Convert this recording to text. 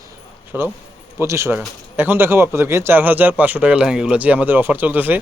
সরাও, 2500 টাকা। এখন দেখাবো আপনাদেরকে 4500 টাকা লেহেঙ্গাগুলো, যে আমাদের অফার চলতেছে।